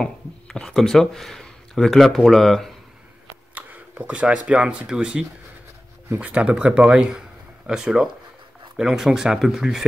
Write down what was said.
Un truc comme ça. Avec là pour que ça respire un petit peu aussi. Donc c'était à peu près pareil à cela. Mais là on sent que c'est un peu plus